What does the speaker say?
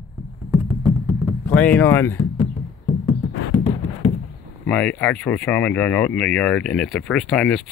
Playing on my actual shaman drum out in the yard, and it's the first time this